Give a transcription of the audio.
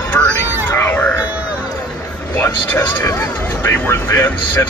Burning power. Once tested, they were then sent.